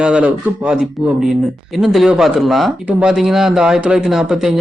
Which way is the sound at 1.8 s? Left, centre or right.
Centre.